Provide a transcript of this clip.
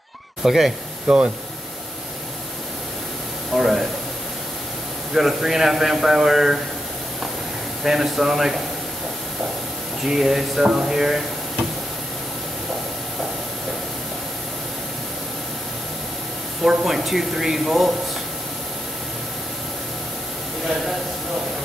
Okay, going. All right. We've got a 3.5 amp hour Panasonic GA cell here. 4.23 volts.